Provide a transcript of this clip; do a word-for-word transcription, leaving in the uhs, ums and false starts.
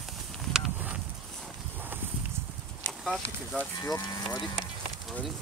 Kašike, daću ti opet, dovedi, dovedi.